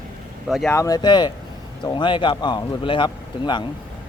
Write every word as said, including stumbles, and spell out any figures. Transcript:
เปิดยาวมาเลยเต้ ส่งให้กับอ๋อหลุดไปเลยครับ ถึงหลัง